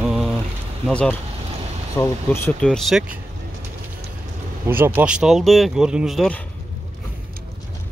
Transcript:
Назар салып көрсөтө берсек, уже башталды, көрдүңүздөр.